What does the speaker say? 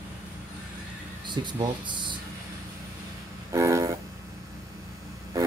6 volts.